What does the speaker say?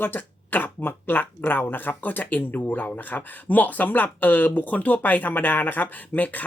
ก็จะกลับมารักเรานะครับ ก็จะเอ็นดูเรานะครับ เหมาะสำหรับบุคคลทั่วไปธรรมดานะครับแม่ค้า